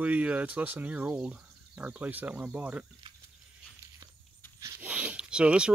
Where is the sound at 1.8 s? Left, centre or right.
Right.